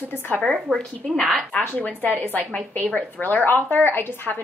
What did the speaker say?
With this cover, we're keeping that. Ashley Winstead is like my favorite thriller author. I just haven't